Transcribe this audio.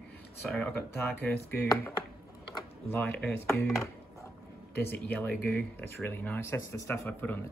So I've got dark earth goo, light earth goo, desert yellow goo. That's really nice. That's the stuff I put on the